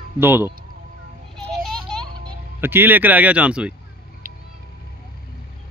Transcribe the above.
2-2۔ عقیل، اک رہ گیا چانس بئی۔